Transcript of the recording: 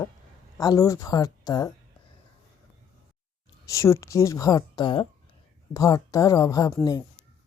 আলুর ভর্তা, শুটকির ভর্তা, ভর্তার অভাব নেই।